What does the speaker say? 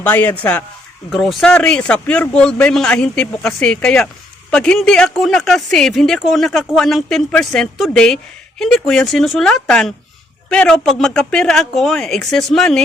Bayad sa grocery, sa Puregold, may mga ahente po kasi. Kaya pag hindi ako nakasave, hindi ako nakakuha ng 10% today, hindi ko yan sinusulatan. Pero pag magkapera ako, excess money,